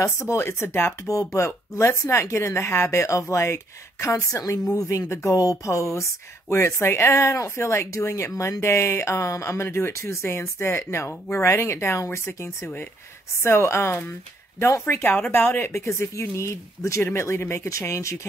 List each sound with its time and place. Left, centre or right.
0.0 s speech: left
1.0 s speech: left
5.3 s speech: left